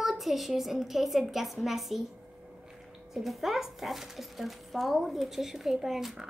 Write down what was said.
More tissues in case it gets messy. So the first step is to fold your tissue paper in half.